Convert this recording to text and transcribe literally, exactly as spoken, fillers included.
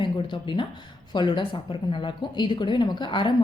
Mango எடுத்தோம் அப்படின்னா ஃபலூடா சாப்பிட்றதுக்கு நல்லாயிருக்கும். இது கூடவே நமக்கு அரை.